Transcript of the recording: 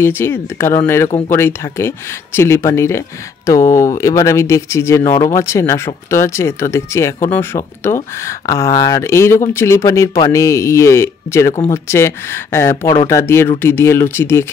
দিয়েছি, কারণ এরকম করেই থাকে চিলি পানিরে। তো এবার আমি দেখছি যে নরম আছে না শক্ত আছে, তো দেখছি এখনও শক্ত। আর এইরকম চিলি পানির পানি যেরকম হচ্ছে পরোটা দিয়ে, রুটি দিয়ে, লুচি দিয়ে।